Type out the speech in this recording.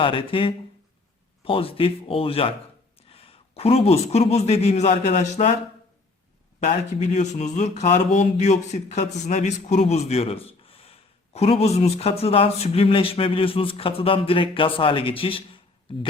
İşareti pozitif olacak. Kuru buz. Kuru buz dediğimiz arkadaşlar belki biliyorsunuzdur. Karbondioksit katısına biz kuru buz diyoruz. Kuru buzumuz katıdan süblimleşme biliyorsunuz. Katıdan direkt gaz hale geçiş.